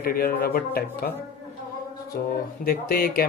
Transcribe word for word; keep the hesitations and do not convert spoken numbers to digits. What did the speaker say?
Material रबड़ type का। तो देखते हैं ये।